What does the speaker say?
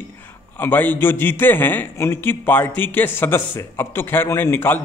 भाई जो जीते हैं उनकी पार्टी के सदस्य, अब तो खैर उन्हें निकाल।